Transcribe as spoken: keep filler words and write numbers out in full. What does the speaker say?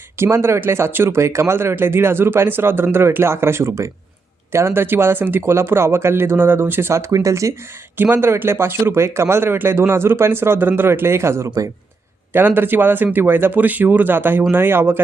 किमान दर भेटले सातशे रुपये, कमाल दर भेटले दीड हजार रुपये आणि सर्वात दर भेटले अकराशे रुपये. त्यानंतरची बाजार समिती कोल्हापूर, आवक आलेली दोन हजार दोनशे सात क्विंटलची. किमान दर भेटले पाचशे रुपये, कमाल दर भेटले दोन हजार रुपये आणि सर्वात दर भेटले एक हजार रुपये. त्यानंतरची बाजार समिती वैजापूर शिऊर जात आहे उन्हाळी, आवक.